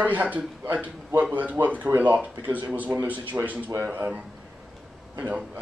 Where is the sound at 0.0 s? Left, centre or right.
Right.